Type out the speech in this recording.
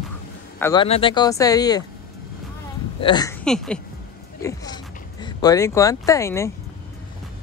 Agora não tem carroceria. Por enquanto tem, né?